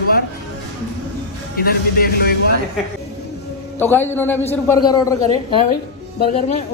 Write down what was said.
बार, इधर भी देख लो एक बार। तो गाइस इन्होंने अभी सिर्फ बर्गर ऑर्डर करे हैं भाई, बर्गर में।